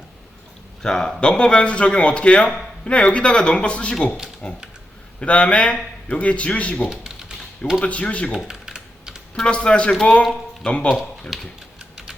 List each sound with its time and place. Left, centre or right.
0.8 s a man's voice: centre
6.8 s typing: centre
7.8 s a man's voice: left
8.3 s typing: centre
9.3 s a man's voice: centre
11.3 s speech: centre